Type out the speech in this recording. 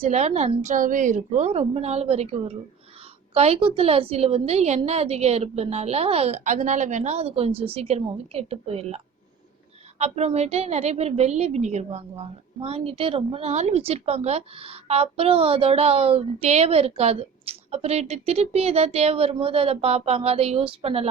நன்றாகவே இருக்கும், ரொம்ப நாள் வரைக்கும் வரும். கைக்குத்தல் அரிசியில் வந்து எண்ணெய் அதிகம் இருப்பதுனால அதனால் வேணால் அது கொஞ்சம் சீக்கிரமாகவே கெட்டு போயிடலாம். அப்புறமேட்டு நிறைய பேர் வெள்ளை வினிகர் வாங்குவாங்க. வாங்கிட்டு ரொம்ப நாள் வச்சுருப்பாங்க. அப்புறம் அதோட தேவை இருக்காது. அப்புறமேட்டு திருப்பி ஏதாவது தேவை வரும்போது அதை பார்ப்பாங்க, அதை யூஸ் பண்ணலாம்.